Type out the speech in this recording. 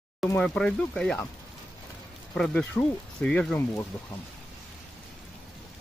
Думаю, пройду-ка я, продышу свежим воздухом.